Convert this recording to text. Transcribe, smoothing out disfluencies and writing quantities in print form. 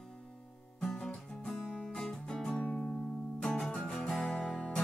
(no speech)